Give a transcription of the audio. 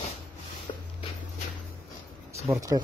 صبر دقيقة.